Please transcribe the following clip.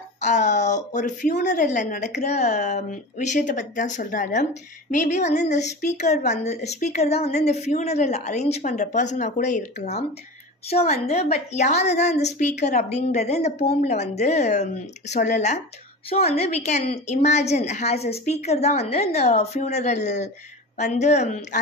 ஒரு ஃபியூனரலில் நடக்கிற விஷயத்தை பற்றி தான் சொல்கிறாரு. மேபி வந்து இந்த ஸ்பீக்கர் தான் வந்து இந்த ஃபியூனரல் அரேஞ்ச் பண்ணுற பர்சனாக கூட இருக்கலாம். ஸோ வந்து பட் யார் தான் இந்த ஸ்பீக்கர் அப்படிங்கிறத இந்த போமில் வந்து சொல்லலை. ஸோ வந்து we can imagine as a speaker தான் வந்து இந்த ஃபியூனரல் வந்து.